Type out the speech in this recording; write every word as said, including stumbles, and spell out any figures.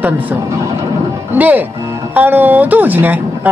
たんですよ。で、あのー、当時ね、